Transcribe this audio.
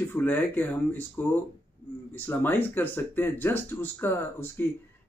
है कि हम इसको इस्लामाइज कर सकते हैं, जस्ट उसकी।